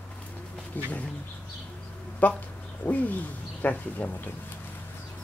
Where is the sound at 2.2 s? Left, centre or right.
Left.